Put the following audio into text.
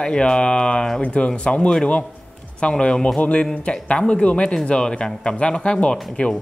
Chạy bình thường 60 đúng không? Xong rồi một hôm lên chạy 80 km/h thì cảm giác nó khác bọt, kiểu.